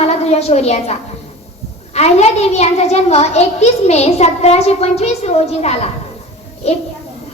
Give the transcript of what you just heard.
मला तुझ्या शौर्याचा. अहिल्यादेवी यांचा जन्म 31 मे 1725 रोजी झाला. एक.